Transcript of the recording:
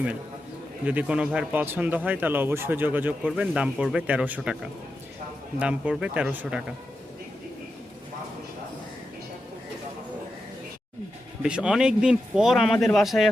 Female. যদি কোনো ভাইয়ের পছন্দ হয় তাহলে অবশ্যই যোগাযোগ করবেন। দাম পড়বে 1300 টাকা, দাম পড়বে 1300 টাকা। বেশ অনেক দিন পর আমাদের বাসায়।